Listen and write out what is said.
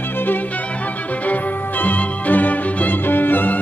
(no speech)